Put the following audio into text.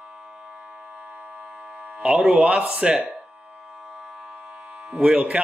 Auto offset will